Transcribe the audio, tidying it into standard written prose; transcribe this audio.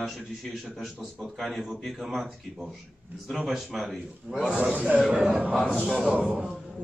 Nasze dzisiejsze też to spotkanie w opiekę Matki Bożej. Zdrowaś Maryjo. Łaski pełna, Pan z Tobą.